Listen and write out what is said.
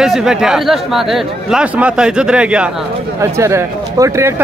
ऐसी बैठा लास्ट माथा इज्जत रह गया। अच्छा रे और ट्रैक्टर।